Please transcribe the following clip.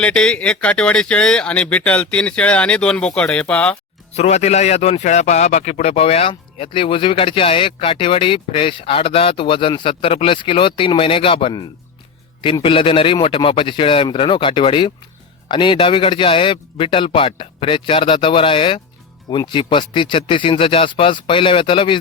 एक काठेवाडी शेळी आणि बिटल तीन शेळ्या आणि दोन बोकड. हे पहा, सुरुवातीला या दोन शेळ्या पहा, बाकी पुढे पाहूया. यातली उजवीकडची आहे काठेवाडी फ्रेश, 8 दात, वजन 70+ किलो, 3 महिने गाभण, तीन पिल्ल देणारी मोठ्या मापाची शेळी आहे मित्रांनो काठेवाडी. आणि डावीकडची आहे बिटल पाट, फ्रेश, चार दातावर आहे, उंची 35-36 इंचाच्या आसपास, पहिल्या वेताला 20.